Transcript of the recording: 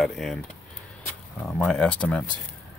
In my estimate.